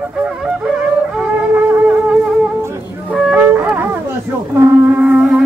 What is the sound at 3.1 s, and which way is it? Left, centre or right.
Wind instrument, centre.